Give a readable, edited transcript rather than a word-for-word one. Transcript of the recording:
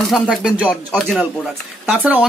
Confirm থাকবেন যে original product. তাছাড়া।